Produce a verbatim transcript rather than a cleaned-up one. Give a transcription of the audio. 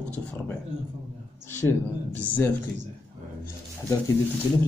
في الربيع شي بزاف كاين، هذا كيدير ثلاثة آلاف.